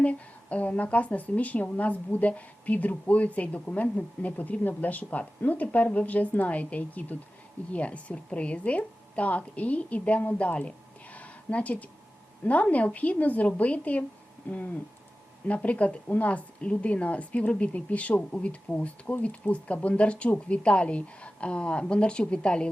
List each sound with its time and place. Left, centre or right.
0.0 s a woman's voice: left
10.3 s a sound: left
12.5 s a woman's voice: left